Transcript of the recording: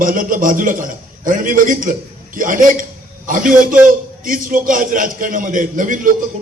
बाजूला काढा. कारण मी बघितलं की अनेक आम्ही होतो तीच लोक आज राजकारणामध्ये आहेत, नवीन लोक.